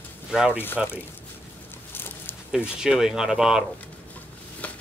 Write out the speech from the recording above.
Rowdy puppy who's chewing on a bottle.